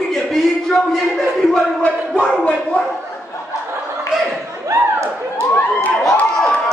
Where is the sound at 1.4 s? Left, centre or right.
Centre.